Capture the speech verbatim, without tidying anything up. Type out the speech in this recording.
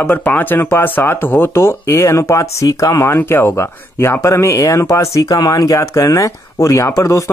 बराबर पांच अनुपात सात हो तो ए अनुपात सी का मान क्या होगा। यहाँ पर हमें ए अनुपात सी का मान ज्ञात करना है और यहाँ पर दोस्तों।